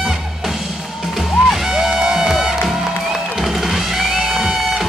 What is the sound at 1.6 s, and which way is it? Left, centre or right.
Music, centre.